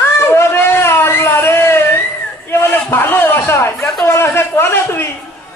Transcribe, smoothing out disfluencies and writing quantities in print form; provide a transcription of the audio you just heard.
ওরে আল্লাহ রে, এ বলে ভালোবাসা, এত ভালোবাসা কনে তুমি?